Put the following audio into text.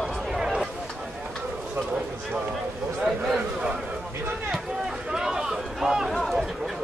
Sad lopta za goste.